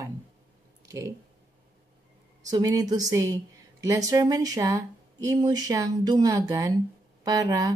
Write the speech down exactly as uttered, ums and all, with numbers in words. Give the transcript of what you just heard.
Okay? So meaning to say, lesser man siya, imo siyang dungagan para.